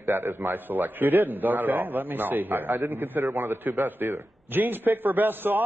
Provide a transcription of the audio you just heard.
That as my selection. You didn't? Okay. Let me see here. I didn't consider it one of the two best either. Gene's pick for best song.